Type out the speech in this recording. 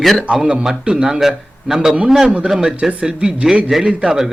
அவங்க மட்டும்தாங்க. நம்ம முன்னாள் முதலமைச்சர் செல்வி ஜெயலலிதா அவர்கள்.